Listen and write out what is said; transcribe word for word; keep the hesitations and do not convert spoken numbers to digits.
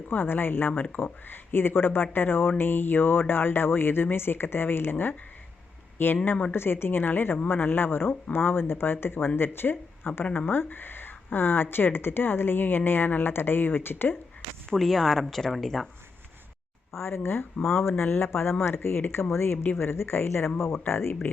இருக்கும், அதெல்லாம் இல்லாமல் இருக்கும். இது கூட பட்டரோ நெய்யோ டால்டாவோ எதுவுமே சேர்க்க தேவையில்லைங்க. எண்ணெய் மட்டும் சேர்த்திங்கனாலே ரொம்ப நல்லா வரும். மாவு இந்த பதத்துக்கு வந்துடுச்சு. அப்புறம் நம்ம அச்சு எடுத்துகிட்டு அதுலேயும் எண்ணெயெல்லாம் நல்லா தடவி வச்சுட்டு புளிய ஆரம்பிச்சிட வேண்டிதான். பாருங்கள், மாவு நல்லா பதமாக இருக்குது. எடுக்கும் போது எப்படி வருது, கையில் ரொம்ப ஒட்டாது, இப்படி.